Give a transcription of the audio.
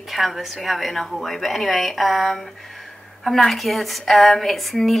Canvas, we have it in our hallway. But anyway, I'm knackered. It's nearly